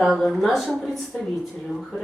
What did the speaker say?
Нашим представителям.